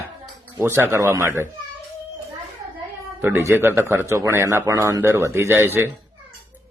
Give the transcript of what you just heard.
ઓછા કરવા માટે. તો ડીજે કરતા ખર્ચો પણ એના પણ અંદર વધી જાય છે.